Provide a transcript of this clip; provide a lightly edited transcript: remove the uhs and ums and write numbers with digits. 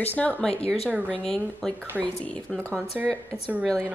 Note, my ears are ringing like crazy from the concert. It's really annoying.